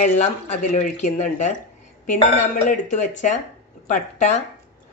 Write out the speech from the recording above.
വെള്ളം അതിലൊഴിക്കുന്നുണ്ട്. പിന്നെ നമ്മൾ എടുത്തു വെച്ച പട്ട,